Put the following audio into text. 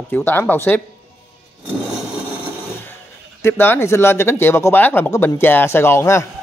1,8 triệu bao ship. Tiếp đến thì xin lên cho các anh chị và cô bác là một cái bình trà Sài Gòn ha.